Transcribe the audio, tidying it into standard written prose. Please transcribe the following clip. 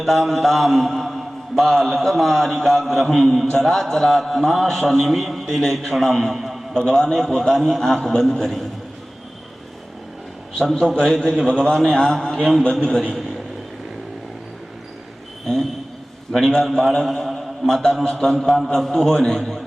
તામ તામ બાલકમારિકાગ્રહમ ચરાચરાત્મા સનિમિત્તિલેક્ષણમ. ભગવાને પોતાની આંખ બંધ કરી. સંતો કહે છે કે ભગવાને આંખ કેમ બંધ કરી? ઘણીવાર બાળક માતાનું સ્તનપાન કરતું હોય ને.